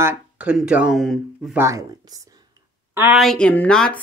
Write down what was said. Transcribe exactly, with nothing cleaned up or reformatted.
Condone violence. I am not.